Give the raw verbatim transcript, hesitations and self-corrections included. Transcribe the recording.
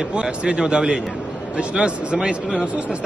Среднего давления. Значит, у нас за моей спиной насос.